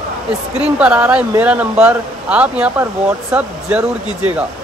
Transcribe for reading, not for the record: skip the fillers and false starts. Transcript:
Screen पर आ रहा है मेरा नंबर, आप यहाँ पर व्हाट्सअप जरूर कीजिएगा।